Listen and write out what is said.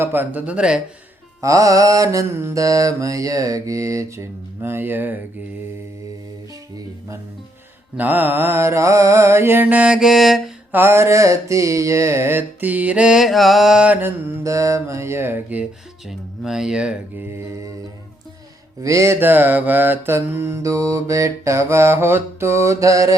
ಅಂತಂದರೆ ಆನಂದಮಯಗೆ ಚಿನ್ಮಯಗೆ ಶ್ರೀಮನ್ ನಾರಾಯಣಗೆ ಆರತಿಯೆತ್ತಿರೆ ಆನಂದಮಯಗೆ ಚಿನ್ಮಯಗೆ. ವೇದವ ತಂದು ಬೆಟ್ಟವ ಹೊತ್ತು.